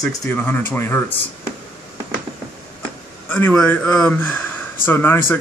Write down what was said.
60 and 120 hertz. Anyway, so 96